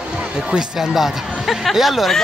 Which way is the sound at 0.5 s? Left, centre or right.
Centre.